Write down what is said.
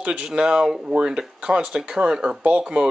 Voltage. Now we're into constant current or bulk mode.